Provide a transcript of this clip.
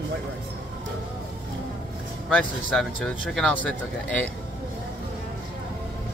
White rice. Rice is a 7 too. The chicken I'll say like an 8.